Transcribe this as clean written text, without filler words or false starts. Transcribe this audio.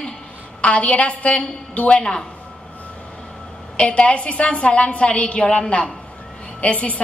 Adierazten duena. Eta ez izan zalantzarik, Yolanda. Ez izan.